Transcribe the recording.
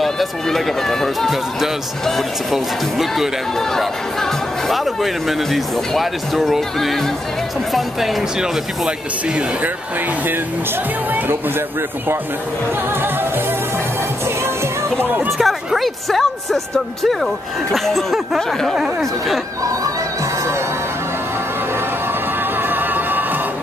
That's what we like about the hearse, because it does what it's supposed to do, look good and work properly. A lot of great amenities, the widest door opening, some fun things, you know, that people like to see, an airplane hinge that opens that rear compartment. Come on over. It's got a great sound system, too. Come on over, check how it works, okay?